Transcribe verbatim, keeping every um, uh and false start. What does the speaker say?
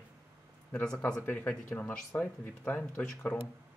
Для заказа переходите на наш сайт виптайм точка ру.